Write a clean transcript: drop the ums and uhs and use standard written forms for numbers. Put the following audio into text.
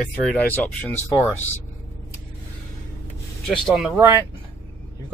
Through those options for us. Just on the right, you've